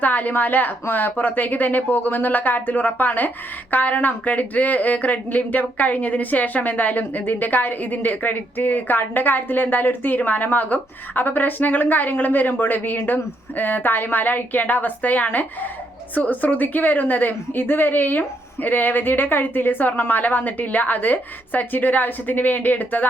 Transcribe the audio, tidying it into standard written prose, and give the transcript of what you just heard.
താലിമാല പുറത്തേക്ക് തന്നെ പോകുമെന്നുള്ള കാര്യത്തിൽ ഉറപ്പാണ്. കാരണം ക്രെഡിറ്റ് ലിമിറ്റ് കഴിഞ്ഞതിന് ശേഷം എന്തായാലും ഇതിന്റെ ക്രെഡിറ്റ് കാർഡിന്റെ കാര്യത്തിൽ എന്തായാലും ഒരു തീരുമാനമാകും. അപ്പൊ പ്രശ്നങ്ങളും കാര്യങ്ങളും വരുമ്പോൾ വീണ്ടും താലിമാല അഴിക്കേണ്ട അവസ്ഥയാണ് ശ്രുതിക്ക് വരുന്നത്. ഇതുവരെയും രേവതിയുടെ കഴുത്തിൽ സ്വർണ്ണമാല വന്നിട്ടില്ല. അത് സച്ചിയുടെ ഒരു ആവശ്യത്തിന് വേണ്ടി എടുത്തതാണ്.